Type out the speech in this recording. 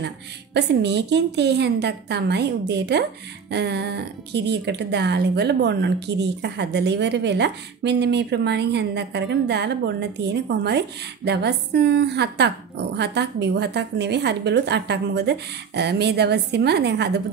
ඊපස්සේ මේකෙන් තේ හැන්දක් තමයි උදේට කිරි එකට දාලා ඉවරලා බොන්න ඕන. කිරි එක හදලා ඉවර වෙලා මෙන්න මේ ප්‍රමාණයෙන් හැන්දක් අරගෙන දාලා බොන්න තියෙන්නේ. කොහොම හරි දවස් 7ක්, ඔව් 7ක් බිව්ව, 7ක් නෙවෙයි හරි බැලුවොත් 8ක්. මොකද මේ දවසේම දැන් හදපු.